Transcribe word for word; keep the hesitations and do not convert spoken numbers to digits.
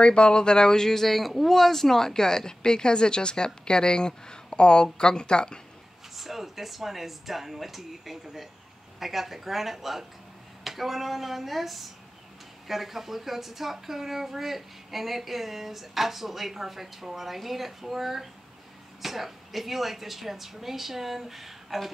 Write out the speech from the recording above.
Bottle that I was using was not good because it just kept getting all gunked up. So this one is done. What do you think of it? I got the granite look going on on this. Got a couple of coats of top coat over it, and it is absolutely perfect for what I need it for. So if you like this transformation, I would